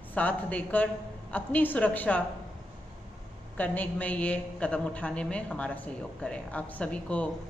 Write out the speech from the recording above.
साथ देकर अपनी सुरक्षा करने में ये कदम उठाने में हमारा सहयोग करें। आप सभी को।